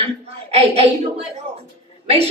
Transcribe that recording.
Hey, you know what? Make sure.